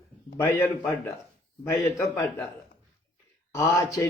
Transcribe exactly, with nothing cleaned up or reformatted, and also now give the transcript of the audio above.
బయలుపడ్డారు, బయటపడ్డారు. ఆ.